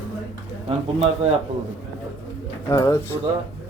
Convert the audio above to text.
Yani bunlar da yapıldı. Evet. Bu da.